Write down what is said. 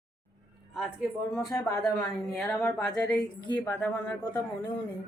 আজকে বরমশাই বাদাম আনেনি, আর আমার বাজারে গিয়ে বাদাম আনার কথা মনেও নেই।